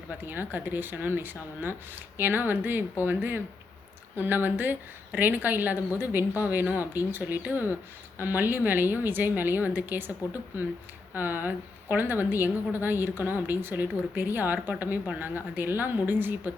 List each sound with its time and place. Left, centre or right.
0.3 s a woman's voice: right
11.1 s a woman's voice: right